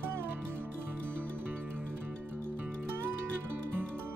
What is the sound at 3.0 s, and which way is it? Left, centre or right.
Music, right.